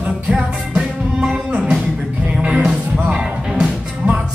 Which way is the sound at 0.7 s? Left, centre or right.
Centre.